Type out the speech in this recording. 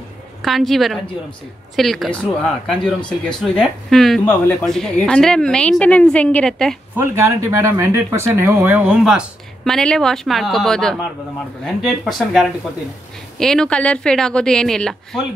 Kanjeevaram. Kanjeevaram silk. Silk. ಹೆಸರು, ಹಾ, Kanjeevaram silk ಹೆಸರು ಇದೆ. ತುಂಬಾ ಒಳ್ಳೆ ಕ್ವಾಲಿಟಿ ಇದೆ. ಅಂದ್ರೆ ಮೇಂಟೆನೆನ್ಸ್ ಹೆಂಗಿರುತ್ತೆ? Full guarantee madam, 100% home wash. ಮನೇಲೇ ವಾಶ್ ಮಾಡ್ಕೋಬಹುದು. ಮಾಡ್ಬೋದು, ಮಾಡ್ಬೋದು. 100% ಗ್ಯಾರಂಟಿ ಕೊಡ್ತೀನಿ. ಏನು ಕಲರ್ ಫೇಡ್ ಆಗೋದು ಏನಿಲ್ಲ. ಫುಲ್.